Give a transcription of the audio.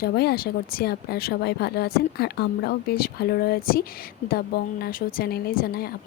সবাই আশা করছি আপনারা সবাই ভালো আছেন আর আমরাও বেশ ভালো রয়েছি। The Bong Naso চ্যানেলে জানাই।